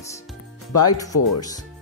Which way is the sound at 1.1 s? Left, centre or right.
Left.